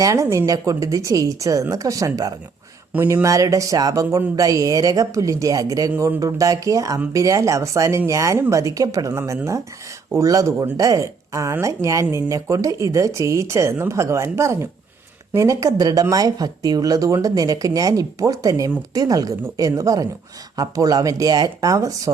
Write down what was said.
ഞാനാണ് നിന്നെക്കൊണ്ടിത് ചെയ്യിച്ചതെന്ന് കൃഷ്ണൻ പറഞ്ഞു. മുനിമാരുടെ ശാപം കൊണ്ടുണ്ടായ ഏരകപ്പുല്ലിന്റെ അഗ്രം കൊണ്ടുണ്ടാക്കിയ അമ്പിനാൽ അവസാനം ഞാനും വധിക്കപ്പെടണമെന്ന് ഉള്ളതുകൊണ്ട് ആണ് ഞാൻ നിന്നെക്കൊണ്ട് ഇത് ചെയ്യിച്ചതെന്നും ഭഗവാൻ പറഞ്ഞു. നിനക്ക് ദൃഢമായ ഭക്തിയുള്ളതുകൊണ്ട് നിനക്ക് ഞാൻ ഇപ്പോൾ തന്നെ മുക്തി നൽകുന്നു എന്ന് പറഞ്ഞു. അപ്പോൾ അവന്റെ ആത്മാവ്